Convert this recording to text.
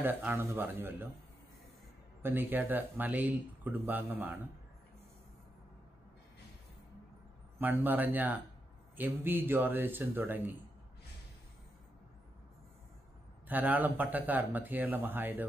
ആണെന്ന് പറഞ്ഞുവല്ലോ. പുന്നയ്ക്കാട്ട് മലയിൽ കുടുംബാംഗമാണ്. മൺമറഞ്ഞ MV ജോർജച്ചൻ തുടങ്ങി ധാരാളം പട്ടക്കാർ മധ്യകേരള മഹായിട.